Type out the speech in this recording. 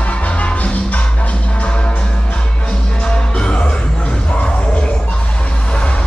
La Reina del Bajo.